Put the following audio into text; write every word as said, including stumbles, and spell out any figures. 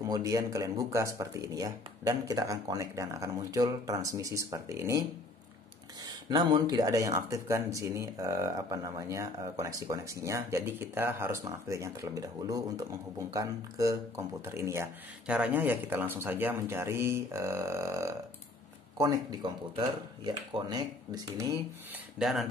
Kemudian kalian buka seperti ini ya, dan kita akan connect dan akan muncul transmisi seperti ini. Namun tidak ada yang aktifkan di sini eh, apa namanya eh, koneksi-koneksinya. Jadi kita harus mengaktifkannya terlebih dahulu untuk menghubungkan ke komputer ini ya. Caranya ya kita langsung saja mencari eh, connect di komputer ya, connect di sini, dan nanti